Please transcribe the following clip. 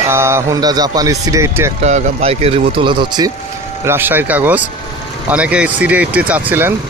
Honda জাপানি CD 80 একটা বাইকের রিভিউ তুলে ধরছি, রাজশাহীর কাগজ। অনেকে CD 80 চাচ্ছিলেন।